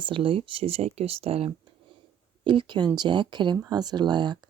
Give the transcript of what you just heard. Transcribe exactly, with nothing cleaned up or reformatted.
Hazırlayıb sizə göstərim. İlk öncə krem hazırlayaq.